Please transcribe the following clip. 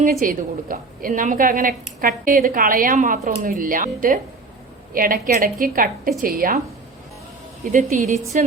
ചെയ്ത് കൊടുക്കാം. നമുക്കങ്ങനെ കട്ട് ചെയ്ത് കളയാൻ മാത്രമൊന്നുമില്ല. എന്നിട്ട് ഇടയ്ക്കിടയ്ക്ക് കട്ട് ചെയ്യാം. ഇത് തിരിച്ച്.